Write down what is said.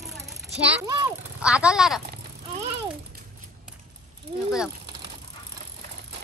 छ्या हात हल्लाएर।